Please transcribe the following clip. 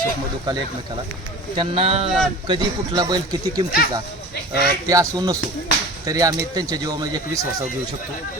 सुखदुःखाला एकमेकाला. त्यांना कधी कुठला बैल किती किमतीचा ते असो नसो तरी आम्ही त्यांच्या जीवामध्ये एक विश्वासावर घेऊ शकतो.